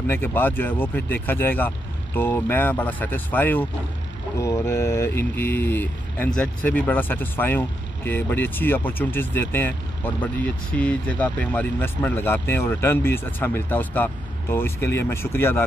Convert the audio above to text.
करने के बाद जो है वो फिर देखा जाएगा। तो मैं बड़ा सेटिस्फाई हूँ और इनकी NZ से भी बड़ा सेटिस्फाई हूँ कि बड़ी अच्छी अपॉर्चुनिटीज़ देते हैं और बड़ी अच्छी जगह पे हमारी इन्वेस्टमेंट लगाते हैं और रिटर्न भी अच्छा मिलता है उसका। तो इसके लिए मैं शुक्रिया अदा।